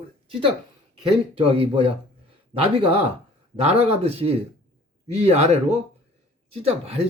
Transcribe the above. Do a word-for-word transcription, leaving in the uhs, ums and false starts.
진짜 개 저기 뭐야, 나비가 날아가듯이 위아래로 진짜 말이.